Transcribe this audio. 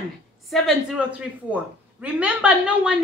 7034. Remember, no one